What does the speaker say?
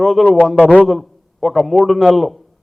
రోజులు, 100 రోజులు, ఒక 3 నెలలు.